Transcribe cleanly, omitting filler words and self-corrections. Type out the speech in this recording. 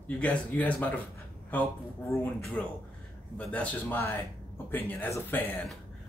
You guys might have helped ruin drill, but that's just my opinion as a fan.